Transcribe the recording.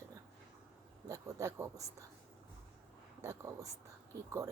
দেখো দেখো অবস্থা, দেখো অবস্থা কি করে।